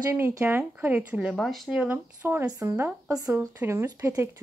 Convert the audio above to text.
Acemiyken kare tülle başlayalım. Sonrasında asıl tülümüz petek tül.